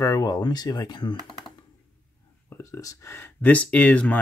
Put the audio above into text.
Very well. Let me see if I can... What is this? This is my